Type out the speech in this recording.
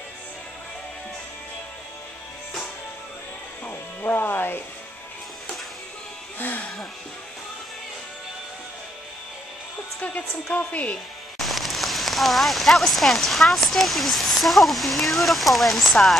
All right. Let's go get some coffee. All right, that was fantastic. It was so beautiful inside.